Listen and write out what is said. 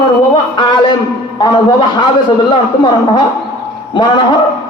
Onor fua alem, onor fua háfez óibolla onottú mone no hoó, mone no hoó?